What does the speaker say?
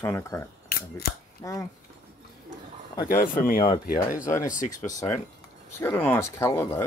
Trying to crack. Well, I go for me IPA. It's only 6%. It's got a nice colour though.